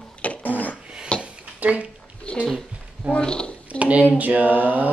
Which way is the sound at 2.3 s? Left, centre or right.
Left.